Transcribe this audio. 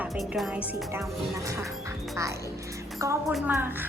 เป็นลายสีดำนะคะไป ก็วนมาค่ะ